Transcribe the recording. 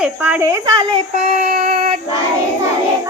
पाढे झाले पाठ.